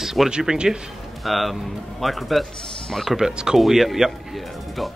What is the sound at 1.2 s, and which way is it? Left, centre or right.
Speech, centre.